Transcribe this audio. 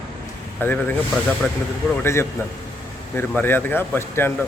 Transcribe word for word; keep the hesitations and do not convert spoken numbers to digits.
అదేవిధంగా ప్రజాప్రతినిధులు కూడా ఒకటే చెప్తున్నాను, మీరు మర్యాదగా బస్ స్టాండ్.